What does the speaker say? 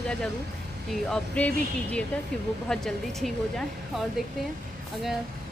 ज़रूर कि और प्रे भी कीजिएगा कि वो बहुत जल्दी ठीक हो जाए। और देखते हैं अगर।